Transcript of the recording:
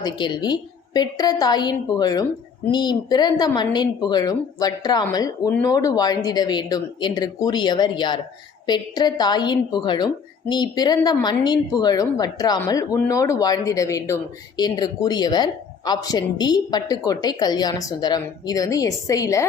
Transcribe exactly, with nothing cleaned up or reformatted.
கேள்வி, பெற்ற தாயின் புகழும் நீ பிறந்த மண்ணின் புகழும் வற்றாமல் உன்னோடு வாழ்ந்திட வேண்டும் என்று கூறியவர் யார்? பெற்ற தாயின் புகழும் நீ பிறந்த மண்ணின் புகழும் வற்றாமல் உன்னோடு வாழ்ந்திட வேண்டும் என்று கூறியவர் ஆப்ஷன் டி பட்டுக்கோட்டை கல்யாண சுந்தரம். இது வந்து எஸ்ஐயில்.